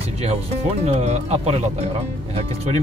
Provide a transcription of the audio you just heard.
Si lǧiha Uẓeffun, après la daïra. Akka tettwalim.